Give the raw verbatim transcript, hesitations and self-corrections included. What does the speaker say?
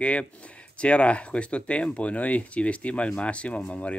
C'era questo tempo, noi ci vestimmo al massimo, ma moriva.